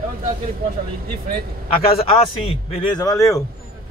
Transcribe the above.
É onde tá aquele poste ali, de frente. A casa. Ah, sim. Beleza, valeu.